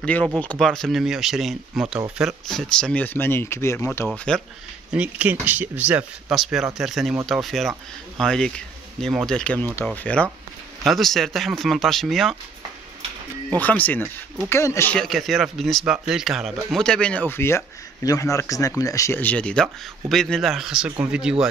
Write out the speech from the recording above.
Les robots الكبار 820 متوفر، 980 كبير متوفر. يعني كاين أشياء بزاف. L'aspirateur ثاني متوفرة، هاي ليك les modèles كامل متوفرة. هذو السعر تاعهم 1850 الف. وكاين أشياء كثيرة بالنسبة للكهرباء. متابعينا الاوفياء، اليوم حنا ركزنا لكم الأشياء الجديدة، وبإذن الله نخص لكم فيديوهات.